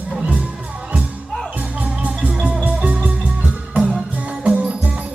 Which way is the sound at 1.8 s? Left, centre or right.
Right.